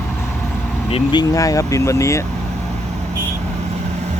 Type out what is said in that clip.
ดินวิ่งง่ายครับดินวันนี้